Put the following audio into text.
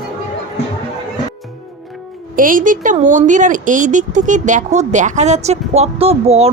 এই দিকটা মন্দির, আর এই দিক থেকেই দেখো দেখা যাচ্ছে কত বড়।